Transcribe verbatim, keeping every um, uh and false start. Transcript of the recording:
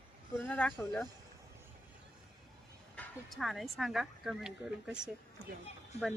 पूर्ण दाखवलं. खूप छान आहे. सांगा कमेंट करून कसे. बंद.